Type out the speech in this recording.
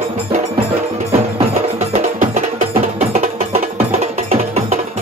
(no speech)